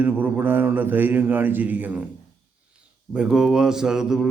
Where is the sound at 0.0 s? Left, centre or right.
Right.